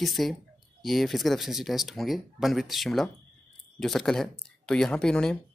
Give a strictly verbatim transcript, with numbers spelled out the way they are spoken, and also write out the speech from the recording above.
से ये physical efficiency test होंगे, वन विथ शिमला जो सर्कल है। तो यहाँ पे इन्होंने।